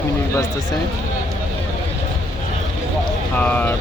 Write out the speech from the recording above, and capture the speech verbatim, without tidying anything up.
Minute বাজতেছে। আর।